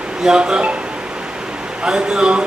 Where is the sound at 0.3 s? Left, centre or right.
Centre.